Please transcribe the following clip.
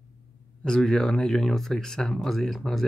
Ez ugye a 48. szám azért, mert az